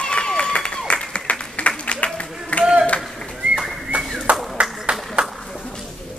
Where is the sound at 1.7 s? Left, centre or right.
Left.